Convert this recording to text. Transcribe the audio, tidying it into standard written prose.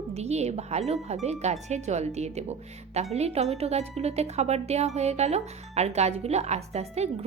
দিয়ে ভালোভাবে গাছে জল দিয়ে দেব। তাহলে টমেটো গাছগুলোতে খাবার দেওয়া হয়ে গেল আর গাছগুলো আস্তে আস্তে।